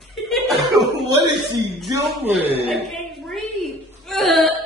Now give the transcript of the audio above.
What is she doing? I can't breathe.